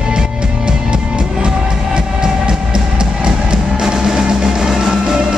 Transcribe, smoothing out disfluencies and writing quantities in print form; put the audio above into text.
(no speech)